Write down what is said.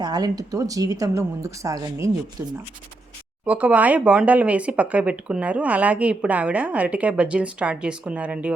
టాలెంట్తో జీవితంలో ముందుకు సాగండి అని చెప్తున్నా. ఒక వాయ బోండాలు వేసి పక్కకు పెట్టుకున్నారు. అలాగే ఇప్పుడు ఆవిడ అరటికాయ బజ్జీలు స్టార్ట్ చేసుకున్నారండి.